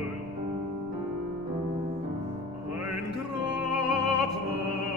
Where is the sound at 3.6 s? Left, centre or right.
Left.